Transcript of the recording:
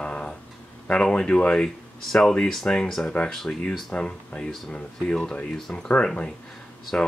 Not only do I sell these things, I've actually used them. I use them in the field. I use them currently. So.